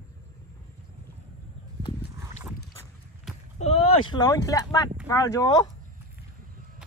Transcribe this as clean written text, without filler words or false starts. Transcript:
អើយឆ្លងធ្លាក់បាត់បល់យោ។